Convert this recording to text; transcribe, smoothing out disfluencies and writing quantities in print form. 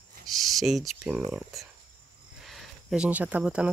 Cheio de pimenta. E a gente já tá botando.